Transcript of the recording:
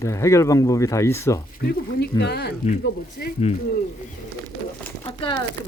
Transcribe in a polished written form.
네, 해결 방법이 다 있어. 그리고 보니까 그거 뭐지? 그 아까 그.